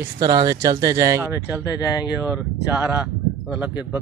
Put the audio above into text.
इस तरह से चलते जाएंगे और चारा मतलब कि।